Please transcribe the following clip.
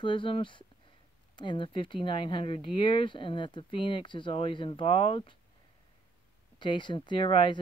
In the 5,900 years, and that the Phoenix is always involved. Jason theorizes.